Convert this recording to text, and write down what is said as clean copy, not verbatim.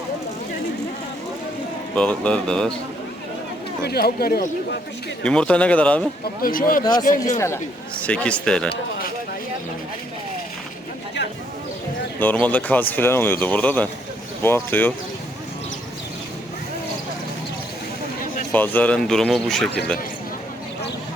Balıklar da var. Yumurta ne kadar abi? Yumurta 8 TL. 8 TL. Normalde kaz falan oluyordu burada da. Bu hafta yok. Pazarın durumu bu şekilde.